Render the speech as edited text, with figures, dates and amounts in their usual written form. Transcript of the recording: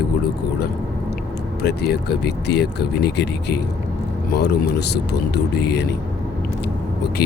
దేవుడు కూడా ప్రతి ఒక్క వ్యక్తి యొక్క వినికిడికి మారు మనస్సు పొందుడి అని ఒకే.